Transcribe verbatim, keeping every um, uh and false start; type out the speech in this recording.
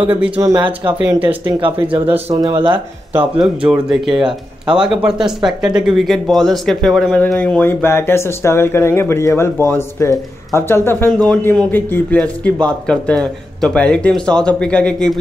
के बीच में मैच काफ़ी इंटरेस्टिंग, काफ़ी ज़बरदस्त होने वाला है, तो आप लोग जोर देखिएगा। अब आगे बढ़ते हैं, एक्सपेक्टेड है कि विकेट बॉलर्स के फेवर में रहेंगे, वहीं बैटर्स स्ट्रगल करेंगे वेरिएबल बाउंस पे। अब चलते हैं फ्रेंड दोनों टीमों के की प्लेयर्स की बात करते हैं। तो पहली टीम साउथ अफ्रीका के की।